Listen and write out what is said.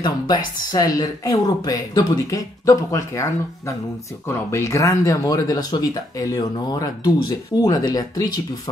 Un best seller europeo. Dopodiché, dopo qualche anno, D'Annunzio conobbe il grande amore della sua vita, Eleonora Duse, una delle attrici più